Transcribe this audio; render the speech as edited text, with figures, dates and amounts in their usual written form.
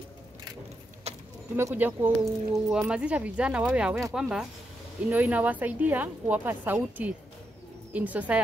Tumekuja kuhamasisha vijana wawe aware kwamba inawasaidia kuwapa sauti in society.